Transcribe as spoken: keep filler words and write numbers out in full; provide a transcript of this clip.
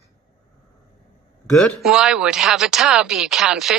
Good. Why would have a tub you can't fit?